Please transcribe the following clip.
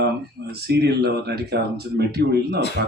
சீரியலில் அவர் நடிக்க ஆரம்பிச்சது மெட்டி ஒளியில்னு அவர்.